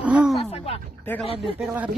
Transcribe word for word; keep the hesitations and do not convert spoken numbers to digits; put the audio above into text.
Pega lá dentro, pega lá rapidinho.